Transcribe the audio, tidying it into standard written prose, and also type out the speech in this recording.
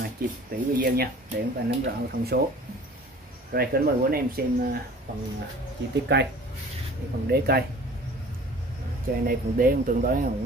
Chi tiết video nha, để chúng ta nắm rõ thông số. Rồi kính mời quý anh em xem phần chi tiết cây, phần đế cây. Chơi này phần đế cũng tương đối ổn.